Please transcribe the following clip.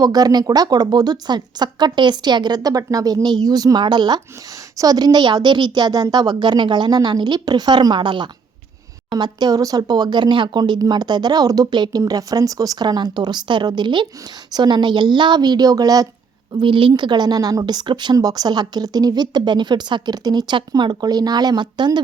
ಒಗ್ಗರಣೆ ಕೂಡ ಕೊಡ್ಬೋದು, ಸಖತ್ ಟೇಸ್ಟಿಯಾಗಿರುತ್ತೆ. ಬಟ್ ನಾವು ಎಣ್ಣೆ ಯೂಸ್ ಮಾಡಲ್ಲ. ಸೊ ಅದರಿಂದ ಯಾವುದೇ ರೀತಿಯಾದಂಥ ಒಗ್ಗರಣೆಗಳನ್ನು ನಾನಿಲ್ಲಿ ಪ್ರಿಫರ್ ಮಾಡಲ್ಲ. ಮತ್ತೆ ಅವರು ಸ್ವಲ್ಪ ಒಗ್ಗರಣೆ ಹಾಕ್ಕೊಂಡು ಇದು ಮಾಡ್ತಾಯಿದ್ದಾರೆ. ಅವ್ರದ್ದು ಪ್ಲೇಟ್ ನಿಮ್ಮ ರೆಫರೆನ್ಸ್ಗೋಸ್ಕರ ನಾನು ತೋರಿಸ್ತಾ ಇರೋದಿಲ್ಲಿ. ಸೊ ನನ್ನ ಎಲ್ಲ ವೀಡಿಯೋಗಳ ಲಿಂಕ್ಗಳನ್ನು ನಾನು ಡಿಸ್ಕ್ರಿಪ್ಷನ್ ಬಾಕ್ಸಲ್ಲಿ ಹಾಕಿರ್ತೀನಿ, ವಿತ್ ಬೆನಿಫಿಟ್ಸ್ ಹಾಕಿರ್ತೀನಿ, ಚೆಕ್ ಮಾಡ್ಕೊಳ್ಳಿ. ನಾಳೆ ಮತ್ತೊಂದು.